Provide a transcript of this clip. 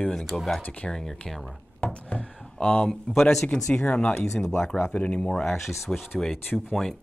And then go back to carrying your camera. But as you can see here, I'm not using the BlackRapid anymore. I actually switched to a 2-point